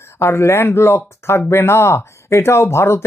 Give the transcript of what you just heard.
আর landlock থাকবে না। এটাও ভারতের।